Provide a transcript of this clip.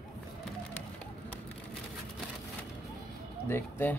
देखते हैं।